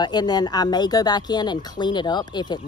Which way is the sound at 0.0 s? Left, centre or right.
Centre.